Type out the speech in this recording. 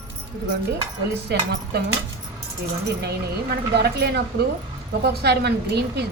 ఇదిగోండి ఒలిస్తాను మొత్తము. ఇదిగోండి ఇన్ని అయినాయి. మనకు దొరకలేనప్పుడు ఒక్కొక్కసారి మన గ్రీన్ పీస్.